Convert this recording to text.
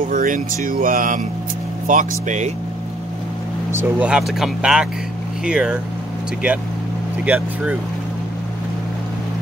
Over into Fox Bay. So we'll have to come back here to get through.